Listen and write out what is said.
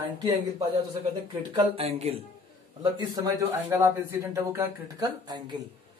90 angle पर आ जाए तो उसे कहते हैं क्रिटिकल एंगल। मतलब इस समय जो angle of incident है वो क्या है, क्रिटिकल एंगल।